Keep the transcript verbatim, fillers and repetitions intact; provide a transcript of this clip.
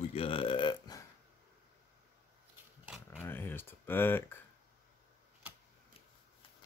We got. All right, here's the back.